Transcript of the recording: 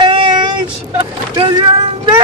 Because you're